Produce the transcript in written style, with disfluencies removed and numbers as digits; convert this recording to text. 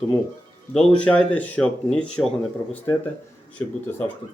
Тому долучайтесь, щоб нічого не пропустити, щоб бути завжди.